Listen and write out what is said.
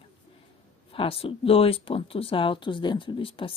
Faço 2 pontos altos dentro do espacinho.